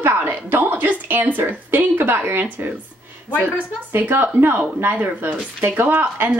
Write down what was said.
About it. Don't just answer. Think about your answers. White Christmas? They go, no, neither of those. They go out and